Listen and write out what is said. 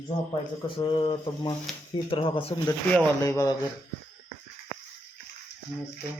झोपायचं कसं तर मग हे तर हो का समजा टेवालंय बघा घर मस्त.